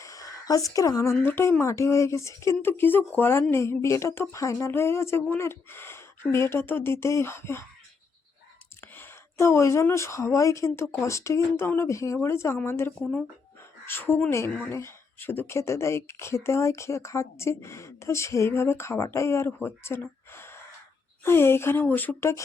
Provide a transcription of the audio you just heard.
আজকের আনন্দটাই মাটি হয়ে গেছে, কিন্তু কিছু করার নেই, বিয়েটা তো ফাইনাল হয়ে গেছে বোনের, বিয়েটা তো দিতেই হবে। তা ওই জন্য সবাই কিন্তু কষ্টে কিন্তু আমরা ভেঙে পড়েছি, আমাদের কোনো সুখ নেই মনে, শুধু খেতে দেয়, খেতে হয়, খেয়ে খাচ্ছি, তা সেইভাবে খাওয়াটাই আর হচ্ছে না। তাই এইখানে ওষুধটা।